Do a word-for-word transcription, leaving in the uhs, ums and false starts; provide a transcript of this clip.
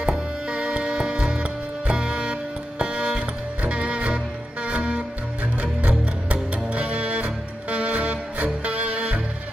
(no speech)